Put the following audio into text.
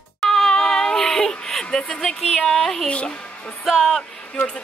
Hi! This is Nakia. What's up? He works at